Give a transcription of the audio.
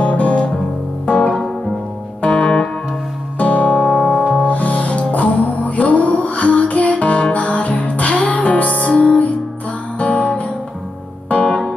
고요하게 나를 태울 수 있다면.